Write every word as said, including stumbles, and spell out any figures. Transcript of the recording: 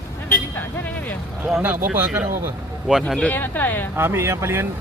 Nak minta macam mana dia? Nak berapa? Akan nak berapa? one hundred. Eh, nak try ya? Ambil yang paling.